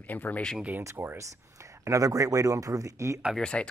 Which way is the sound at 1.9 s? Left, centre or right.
Right.